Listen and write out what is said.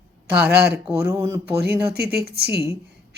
তারার করুণ পরিণতি দেখছি।